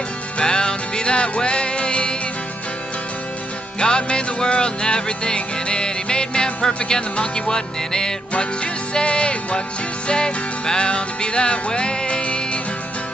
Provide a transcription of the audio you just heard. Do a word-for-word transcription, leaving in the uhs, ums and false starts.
It's bound to be that way. God made the world and everything in it. He made man perfect and the monkey wasn't in it. What you say, what you say, it's bound to be that way.